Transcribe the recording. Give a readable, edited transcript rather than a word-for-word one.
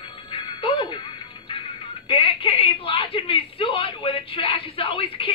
Ooh! Bear Cave Lodge and Resort, where the trash is always king.